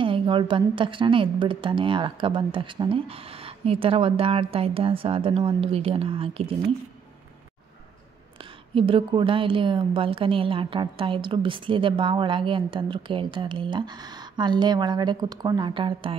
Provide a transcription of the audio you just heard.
ಈಗ ಅವಳು ಬಂದ ತಕ್ಷಣ ಎದ್ಬಿಡ್ತಾನೆ, ಅವ್ರ ಅಕ್ಕ ಬಂದ ತಕ್ಷಣವೇ ಈ ಥರ ಒದ್ದಾಡ್ತಾ ಇದ್ದ. ಸೊ ಅದನ್ನು ಒಂದು ವೀಡಿಯೋನ ಹಾಕಿದ್ದೀನಿ. ಇಬ್ಬರು ಕೂಡ ಇಲ್ಲಿ ಬಾಲ್ಕನಿಯಲ್ಲಿ ಆಟ ಆಡ್ತಾಯಿದ್ರು. ಬಿಸಿಲಿದೆ ಬಾ ಒಳಗೆ ಅಂತಂದರು, ಕೇಳ್ತಾ ಇರಲಿಲ್ಲ. ಅಲ್ಲೇ ಒಳಗಡೆ ಕುತ್ಕೊಂಡು ಆಟ ಆಡ್ತಾ.